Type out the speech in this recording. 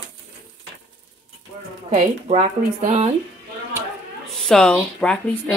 Okay, broccoli's done. So, broccoli's done.